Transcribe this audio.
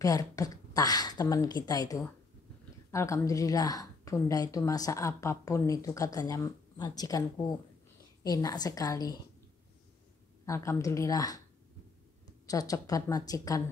Biar betah teman kita itu. Alhamdulillah bunda itu masak apapun itu katanya majikanku enak sekali. Alhamdulillah cocok buat majikan.